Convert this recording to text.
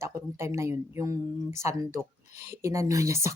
Ako nung time na yun, yung sandok, inano niya sa